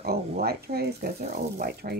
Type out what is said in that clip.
Old white trays, because they're old white trays.